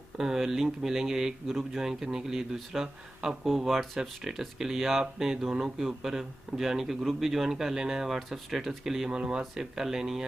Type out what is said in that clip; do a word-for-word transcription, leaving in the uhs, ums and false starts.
Link मिलेंगे, एक group join करने के लिए, दूसरा आपको व्हाट्सएप स्टेटस के लिए। आपने दोनों के ऊपर यानी कि ग्रुप भी ज्वाइन कर लेना है, व्हाट्सएप स्टेटस के लिए मालूमात सेव कर लेनी है।